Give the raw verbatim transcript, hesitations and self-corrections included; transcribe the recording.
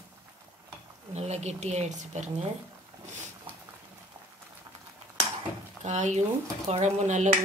நல்லா கெட்டியாயிடுச்சு பாருங்கள். காயும் குழம்பும் நல்லா.